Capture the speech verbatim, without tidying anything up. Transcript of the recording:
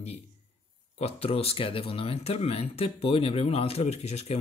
Quattro schede fondamentalmente, poi ne avremo un'altra perché cercheremo.